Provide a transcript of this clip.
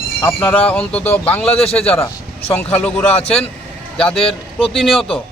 আপনারা অন্তত বাংলাদেশে যারা সংখ্যালঘুরা আছেন, যাদের প্রতিনিয়ত।